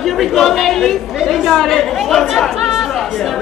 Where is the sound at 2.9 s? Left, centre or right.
Centre.